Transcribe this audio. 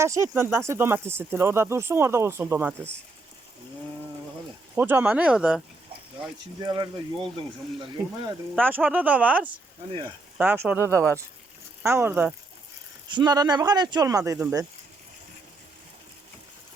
Şey etme, nasıl domates stili. Orada dursun, orada olsun domates. Ha, bak hele. Kocaman ne o da? Ya içinde yerlerde yoldun sen bunlar. Yolmayaydın. Daha şurada da var. Hani ya? Daha şurada da var. Ha orada. Şunlara ne bakar hiç olmadıydım ben.